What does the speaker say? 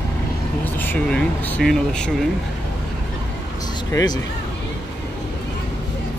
Here's the shooting, scene of the shooting. This is crazy.